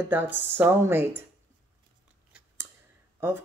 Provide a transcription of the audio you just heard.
That soulmate. Of